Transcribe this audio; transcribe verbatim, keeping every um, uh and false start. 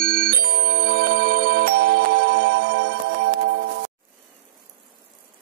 (no speech)